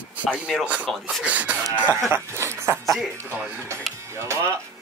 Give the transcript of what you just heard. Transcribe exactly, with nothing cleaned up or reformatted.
アイメロとかまで言ってたから。 J とかまで言って。やば。